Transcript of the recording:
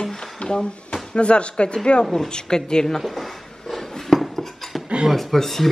Да. Назарушка, тебе огурчик отдельно. Ой, спасибо.